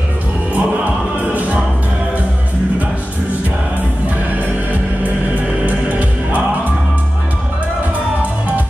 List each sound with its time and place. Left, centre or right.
0.6 s music: right
5.0 s music: right